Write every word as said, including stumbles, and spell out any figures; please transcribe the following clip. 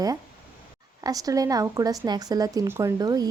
ಅಷ್ಟರಲ್ಲೇ ನಾವು ಕೂಡ ಸ್ನ್ಯಾಕ್ಸ್ ಎಲ್ಲ ತಿನ್ಕೊಂಡು.